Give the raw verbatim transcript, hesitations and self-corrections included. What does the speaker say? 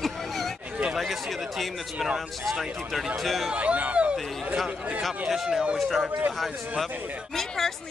The legacy of the team that's been around since nineteen thirty-two, the, com- the competition, they always strive to the highest level. Me personally,